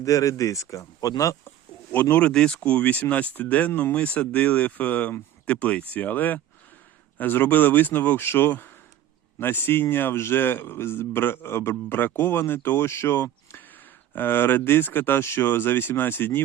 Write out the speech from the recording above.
Де редиска? Одну редиску 18-денну ми садили в теплиці, але зробили висновок, що насіння вже браковане, того що редиска та, що за 18 днів.